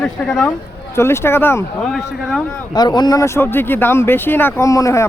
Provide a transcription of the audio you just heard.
40 টাকা দাম। 40 টাকা দাম। 40 টাকা দাম। আর অন্যান্য সবজি কি দাম বেশি না কম মনে হয়?